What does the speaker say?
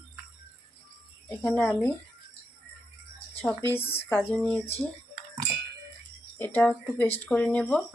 এখানে আমি 6 পিস কাজু নিয়েছি, এটা একটু পেস্ট করে নেব।